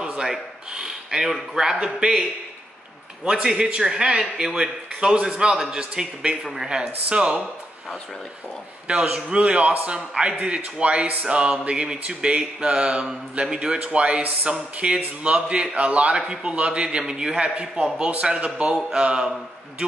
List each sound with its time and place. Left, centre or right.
0.0 s a sound: centre
0.3 s speech: centre
3.4 s a man's voice: centre
6.4 s speech: centre
6.7 s speech: centre
8.8 s a man's voice: centre